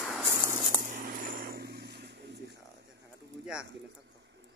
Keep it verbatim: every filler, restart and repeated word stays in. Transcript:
ตระกูลสีขาวจะหาดูยากอยู่นะครับตระกูล